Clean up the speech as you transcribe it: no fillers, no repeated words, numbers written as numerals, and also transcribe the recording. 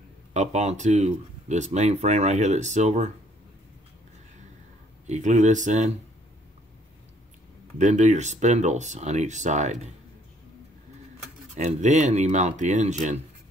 Up onto this main frame right here that's silver. You glue this in, then do your spindles on each side. And then you mount the engine.